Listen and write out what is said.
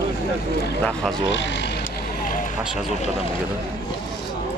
10 000, 8000 кадам мегада.